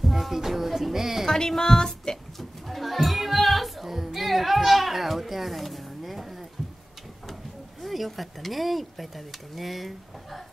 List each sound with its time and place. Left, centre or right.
0.0 s speech: centre
1.2 s a sound: centre
1.8 s speech: left
2.7 s music: centre
7.8 s speech: centre